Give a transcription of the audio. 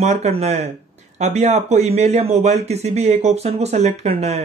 Mark करना है। अब यहाँ आपको ईमेल या मोबाइल किसी भी एक ऑप्शन को सेलेक्ट करना है।